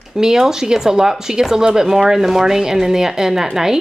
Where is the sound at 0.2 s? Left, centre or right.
Centre.